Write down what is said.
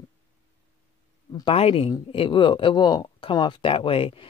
biting. It will come off that way.